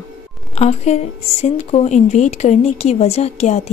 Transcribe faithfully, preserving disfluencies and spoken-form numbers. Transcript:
आखिर सिंध को इन्वेड करने की वजह क्या थी?